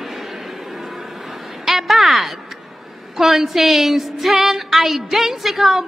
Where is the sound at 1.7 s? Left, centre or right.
Centre.